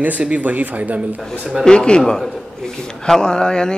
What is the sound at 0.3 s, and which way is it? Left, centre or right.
Speech, right.